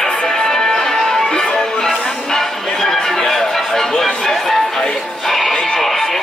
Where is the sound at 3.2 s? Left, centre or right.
Centre.